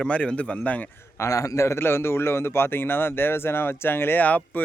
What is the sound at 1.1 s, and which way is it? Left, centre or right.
A man's voice, left.